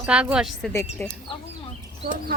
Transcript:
কাগো আসছে দেখতে।